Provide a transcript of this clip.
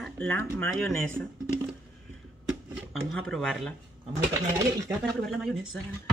La mayonesa. Vamos a probarla. Vamos a echar una galletita para probar la mayonesa.